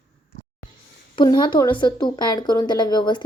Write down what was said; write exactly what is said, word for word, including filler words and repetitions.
पुन्हा थोडंसं तूप ॲड करून त्याला व्यवस्थित.